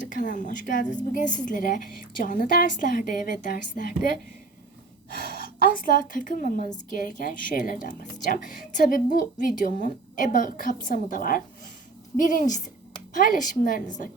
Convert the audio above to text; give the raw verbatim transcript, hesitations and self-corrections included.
Kanalıma hoş geldiniz. Bugün sizlere canlı derslerde ve derslerde asla takılmamanız gereken şeylerden bahsedeceğim. Tabi bu videomun E B A kapsamı da var. Birincisi, paylaşımlarınızda.